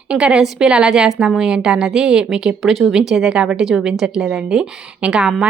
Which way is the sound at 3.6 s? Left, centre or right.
Centre.